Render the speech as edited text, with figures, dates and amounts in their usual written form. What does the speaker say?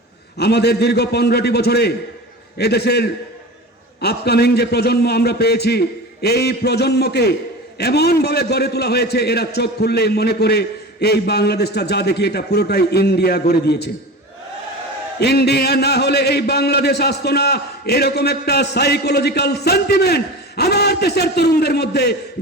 আমাদের দীর্ঘ 15টি বছরে এদেশের আপকামিং যে প্রজন্ম আমরা পেয়েছি, এই প্রজন্মকে এমনভাবে গড়ে তোলা হয়েছে, এরা চোখ খুললেই মনে করে এই বাংলাদেশটা যা দেখি এটা পুরোটাই ইন্ডিয়া গড়ে দিয়েছে। ইন্ডিয়া না হলে এই বাংলাদেশ আসতো না। এরকম একটা সাইকোলজিক্যাল সেন্টিমেন্ট আমার দেশের তরুণদের মধ্যে।